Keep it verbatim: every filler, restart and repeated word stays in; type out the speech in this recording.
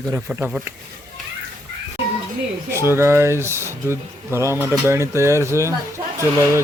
કરે ફટાફટ. So guys, દૂધ ભરવા માટે બરણી તૈયાર છે. ચલો હવે.